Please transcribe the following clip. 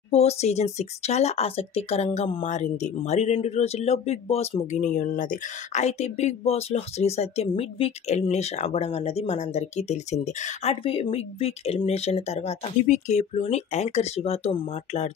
Boss season 6 చాలా ఆసక్తికరంగా మారింది. మరి 2 రోజుల్లో బిగ్ బాస్ ముగియనున్నది. అయితే బిగ్ బాస్లో Sri Satya mid week elimination అవ్వడం అన్నది మనందరికీ తెలిసిందే. అటు mid week elimination తర్వాత బీబీ కేప్లోని యాంకర్ శివతో మాట్లాడుతూ.